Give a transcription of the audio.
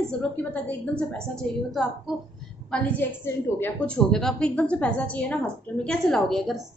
ज़रूरत की बात, अगर एकदम से पैसा चाहिए हो तो आपको, मान लीजिए एक्सीडेंट हो गया, कुछ हो गया, तो आपको एकदम से पैसा चाहिए ना हॉस्पिटल में, कैसे लाओगे? अगर।